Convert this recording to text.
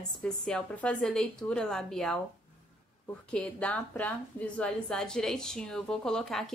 Especial para fazer leitura labial, porque dá para visualizar direitinho. Eu vou colocar aqui.